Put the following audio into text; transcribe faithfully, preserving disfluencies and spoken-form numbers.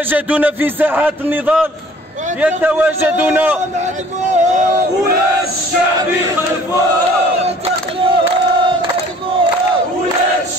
يتواجدون في ساحات النضال، يتواجدون. ولاد الشعب يخلفوه، ولاد.